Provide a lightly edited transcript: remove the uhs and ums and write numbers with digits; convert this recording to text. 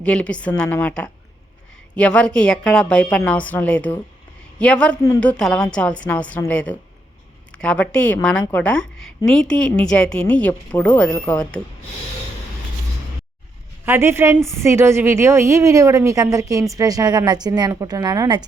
గెలిపిస్తుందన్నమాట. ఎవరికి ఎక్కడా భయపడిన అవసరం లేదు, ఎవరి ముందు తలవంచవలసిన అవసరం లేదు. కాబట్టి మనం కూడా నీతి నిజాయితీని ఎప్పుడూ వదులుకోవద్దు. అది ఫ్రెండ్స్ ఈరోజు వీడియో. ఈ వీడియో కూడా మీకు అందరికీ ఇన్స్పిరేషనల్గా నచ్చింది అనుకుంటున్నాను.